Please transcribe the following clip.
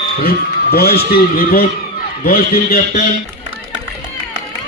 Boys team report, boys team captain.